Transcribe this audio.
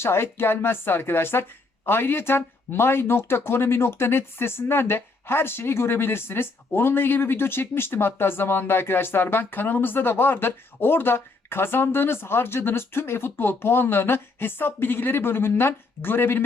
Şayet gelmezse arkadaşlar. Ayrıyeten my.konami.net sitesinden de her şeyi görebilirsiniz. Onunla ilgili bir video çekmiştim hatta zamanında arkadaşlar. Ben kanalımızda da vardır. Orada kazandığınız, harcadığınız tüm eFootball puanlarını hesap bilgileri bölümünden görebilmek.